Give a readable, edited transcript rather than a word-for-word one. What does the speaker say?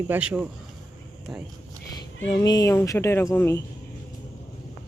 পাশেও তাই, এরকমই এই অংশটা এরকমই।